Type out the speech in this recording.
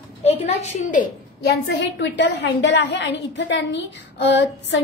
एकनाथ शिंदे यांचं हे Twitter handle आहे आणि इथं त्यांनी.